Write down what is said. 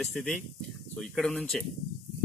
పరిస్థితి. సో ఇక్కడ నుంచే.